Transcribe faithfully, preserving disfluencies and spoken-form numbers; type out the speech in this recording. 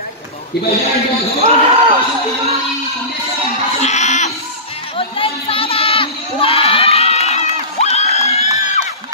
Iba-iba.